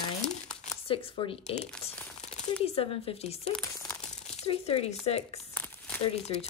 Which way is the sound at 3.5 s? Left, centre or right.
Centre.